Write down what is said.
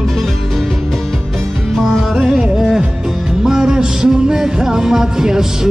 Μ' αρέσουνε τα μάτια σου.